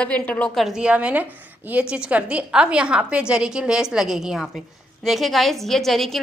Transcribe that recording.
भी इंटरलॉक कर दिया मैंने, ये चीज़ कर दी। अब यहाँ पे जरी की लेस लगेगी। यहाँ पे देखिए गाइस, ये जरी की।